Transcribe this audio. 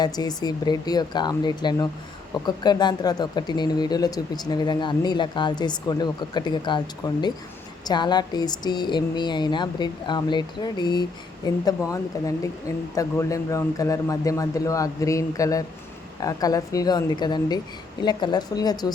చేసి బ్రెడ్ యొక్క ఆమ్లెట్లను ఒక్కొక్క దాని తర్వాత ఒకటి నేను వీడియోలో చూపించిన విధంగా అన్నీ ఇలా కాల్చేసుకోండి. ఒక్కొక్కటిగా కాల్చుకోండి. చాలా టేస్టీ ఎమ్మీ అయిన bread omelette ready. ఎంత బాగుంది కదండి, ఎంత golden brown colour, మధ్య మధ్యలో ఆ గ్రీన్ కలర్, కలర్ఫుల్గా ఉంది కదండి. ఇలా కలర్ఫుల్గా.